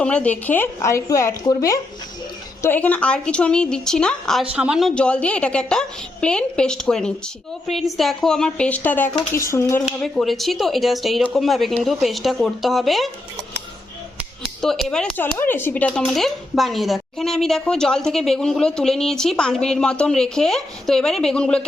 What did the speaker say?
তোমরা দেখে আর একটু অ্যাড করবে। তো এখানে আর কিছু আমি দিচ্ছি না, আর সামান্য জল দিয়ে এটাকে একটা প্লেন পেস্ট করে নিচ্ছি। তো ফ্রেন্ডস দেখো আমার পেস্টটা দেখো কি সুন্দরভাবে করেছি। তো জাস্ট এইরকমভাবে কিন্তু পেস্টটা করতে হবে। তো এবারে চলো রেসিপিটা তোমাদের বানিয়ে দেখো। এখানে আমি দেখো জল থেকে বেগুনগুলো তুলে নিয়েছি 5 মিনিট মতন রেখে। তো এবারে বেগুনগুলোকে